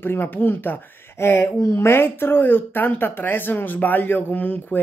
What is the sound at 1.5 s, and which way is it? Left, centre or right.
Speech, left.